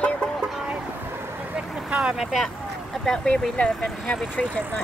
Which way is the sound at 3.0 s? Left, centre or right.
Centre.